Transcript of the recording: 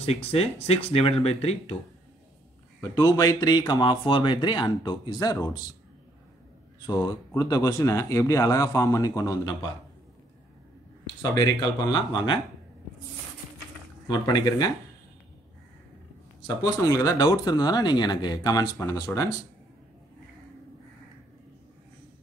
6, 6 divided by 3 2. இப்போ 2 by 3 comma 4 by 3 and 2 is the roots. So கொடுத்த கொஸ்டினை எப்படி அழகாக ஃபார்ம் பண்ணி கொண்டு வந்துட்டோம் பாரு. ஸோ அப்படியே ரீகால் பண்ணலாம் வாங்க, நோட் பண்ணிக்கிறேங்க. சப்போஸ் உங்களுக்கு ஏதாவது டவுட்ஸ் இருந்ததுன்னா நீங்கள் எனக்கு கமெண்ட்ஸ் பண்ணுங்கள் ஸ்டூடெண்ட்ஸ்.